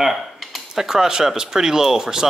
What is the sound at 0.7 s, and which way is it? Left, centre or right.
Speech, centre.